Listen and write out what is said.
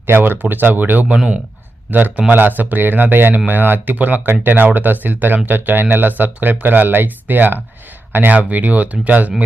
त्यावर पुढचा व्हिडिओ बनवू. जर तुम्हाला असं प्रेरणादायी आणि महत्त्वपूर्ण कंटेंट आवडत असेल तर आमच्या चॅनलला सबस्क्राईब करा, लाईक्स द्या आणि हा व्हिडिओ तुमच्या.